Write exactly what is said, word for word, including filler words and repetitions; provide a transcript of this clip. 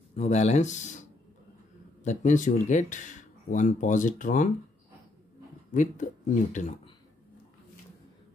No balance. That means you will get one positron with neutrino.